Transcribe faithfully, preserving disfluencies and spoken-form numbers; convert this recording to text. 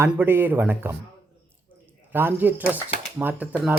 அன்புடையீர் வணக்கம். ராம்ஜி ட்ரஸ்ட் மாற்றுத்திறனாளி.